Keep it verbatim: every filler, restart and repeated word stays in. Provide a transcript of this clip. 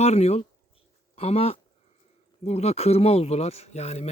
Karniyol ama burada kırma oldular. Yani.